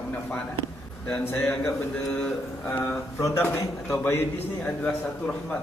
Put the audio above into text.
Manfaat. Dan saya anggap benda produk ni atau Biodis ni adalah satu rahmat.